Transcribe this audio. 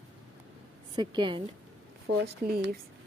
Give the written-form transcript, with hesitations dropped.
Second, first leaves.